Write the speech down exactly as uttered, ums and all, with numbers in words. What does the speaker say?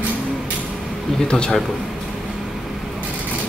이게 더 잘 보여.